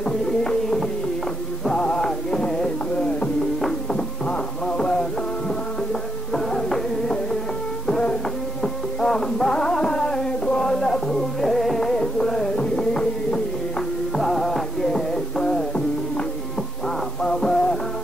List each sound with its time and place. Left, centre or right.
0.0 s a sound: centre
1.7 s music: centre
6.3 s music: centre
14.1 s music: centre
17.2 s music: centre